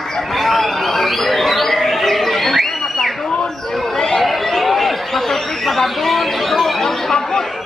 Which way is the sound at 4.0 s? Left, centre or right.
Centre.